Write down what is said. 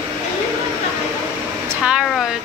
Taro.